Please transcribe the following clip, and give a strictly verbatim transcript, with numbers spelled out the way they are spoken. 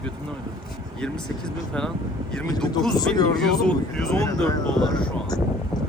Götümden oynadım. yirmi sekiz bin falan. yirmi dokuz bin yüz on dört dolar şu an.